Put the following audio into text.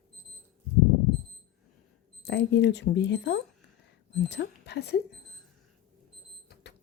딸기를 준비해서 먼저 팥을 톡톡.